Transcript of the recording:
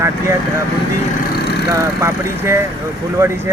ગાંઠિયા, બુંદી, પાપડી છે, ફૂલવડી છે.